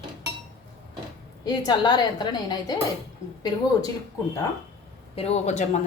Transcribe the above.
ఇది చల్లారేంతలో నేనైతే పెరుగు చిలుక్కుంటా. పెరుగు కొంచెం.